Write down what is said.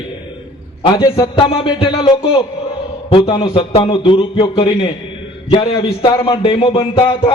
આજે સત્તામાં બેઠેલા લોકો પોતાનો સત્તાનો દુરુપયોગ કરીને જ્યારે આ વિસ્તારમાં ડેમો બનતા હતા.